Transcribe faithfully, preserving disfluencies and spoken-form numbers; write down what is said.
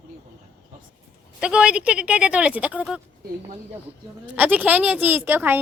তোকে ওই দিক থেকে কে যেতে বলেছে? দেখো দেখো, আর তুই খেয়ে নিয়েছিস, কেউ খায়নি।